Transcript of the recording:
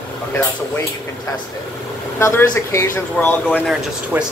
Okay, that's a way you can test it. Now there is occasions where I'll go in there and just twist